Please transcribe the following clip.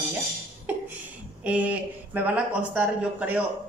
Me van a costar, yo creo,